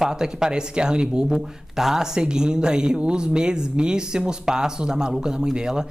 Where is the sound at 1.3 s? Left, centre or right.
Centre.